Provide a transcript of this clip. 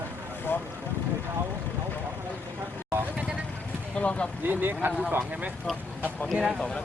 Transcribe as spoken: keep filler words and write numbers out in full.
นี่นี่คันที่สองใช่ไหม ครับนี่นะ